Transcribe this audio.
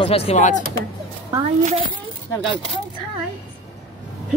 Rescue rides. Are you ready? There we go. Hold tight.